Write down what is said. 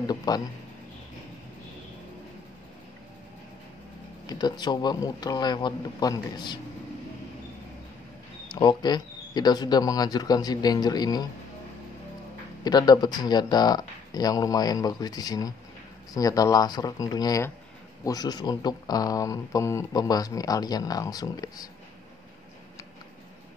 Depan. Kita coba muter lewat depan guys. Oke, kita sudah menghancurkan si danger ini. Kita dapat senjata yang lumayan bagus di sini. Senjata laser tentunya ya, khusus untuk pembasmi alien langsung guys.